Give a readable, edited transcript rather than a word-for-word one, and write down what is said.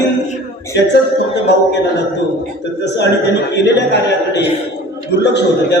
त्याचाच फक्त भाव केला जातो, तर तसं आणि त्यांनी केलेल्या कार्याकडे दुर्लक्ष होतं. त्या.